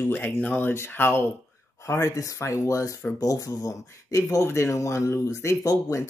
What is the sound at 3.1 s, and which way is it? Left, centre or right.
Speech, left.